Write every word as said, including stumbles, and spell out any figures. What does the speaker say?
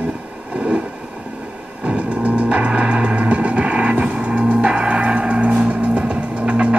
(no speech)